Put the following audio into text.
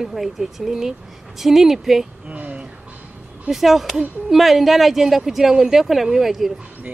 Ntwaye igihe kinini kinini pe. Gusa Imana ndanagenda kugira ngo ndebe ko namwibagirwa.